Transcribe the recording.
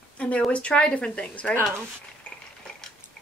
And they always try different things, right? Oh.